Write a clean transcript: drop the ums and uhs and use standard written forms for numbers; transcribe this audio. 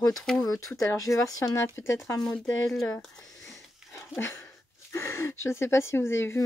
Retrouve tout. Alors je vais voir s'il y en a peut-être un modèle. Je sais pas si vous avez vu.